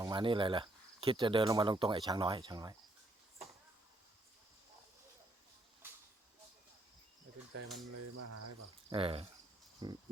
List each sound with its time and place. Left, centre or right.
0.0 s speech: centre
7.9 s cricket: right
8.9 s speech: centre